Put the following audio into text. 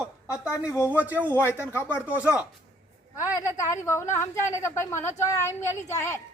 અત્યારની વહુઓ કેવું હોય તને ખબર તો છે. હા, એટલે તારી વહુને સમજાય ને તો ભાઈ મને ચોય આઈને મેલી જાહે.